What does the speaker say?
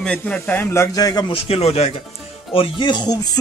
में इतना टाइम लग जाएगा, मुश्किल हो जाएगा। और ये खूबसूरत।